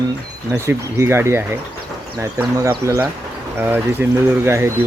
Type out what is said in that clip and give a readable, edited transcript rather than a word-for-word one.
नशीब ही गाडी आहे, नाहीतर मग आपल्याला जे सिंधुदुर्ग आहे.